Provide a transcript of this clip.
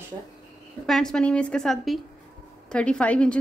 Pants बनी हुई इसके साथ भी 35 इंच।